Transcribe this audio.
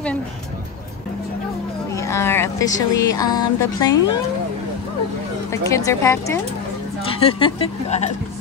We are officially on the plane. The kids are packed in.